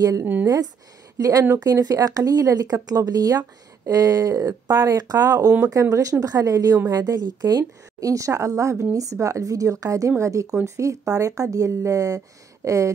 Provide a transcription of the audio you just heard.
الناس، لأنه كاينه فئة قليله اللي كطلب ليا الطريقة وما كنبغيش نبخل عليهم. هذا اللي كاين. ان شاء الله بالنسبة للفيديو القادم غادي يكون فيه الطريقة ديال.